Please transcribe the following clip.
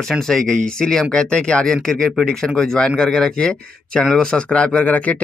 सही गई। इसीलिए हम कहते हैं कि आर्यन क्रिकेट प्रिडिक्शन को ज्वाइन करके रखिए, चैनल को सब्सक्राइब करके रखिए।